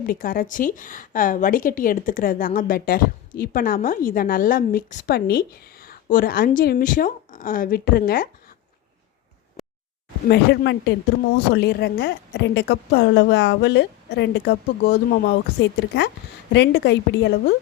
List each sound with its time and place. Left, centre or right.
0.0 s a woman's voice: left
10.2 s a woman's voice: left